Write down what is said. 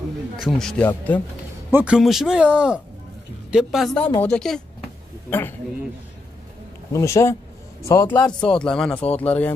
Kumush deyapti. Bu kumushmi yo tepasidami, hoji aka? Kumush. Soatlar, soatlar, mana soatlarga ham.